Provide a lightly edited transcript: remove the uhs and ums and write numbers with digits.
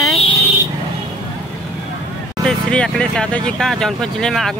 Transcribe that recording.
श्री अखिलेश यादव जी का जौनपुर जिले में आगमन।